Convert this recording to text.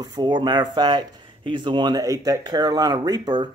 Before, matter of fact, he's the one that ate that Carolina Reaper.